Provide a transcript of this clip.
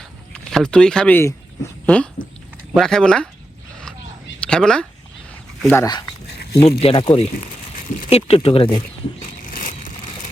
খালি তুই খাবি? হুম, ওরা খাইবো না? খাইবো না? দাঁড়া, বুদ্ধিটা করি, একটু একটু করে দে।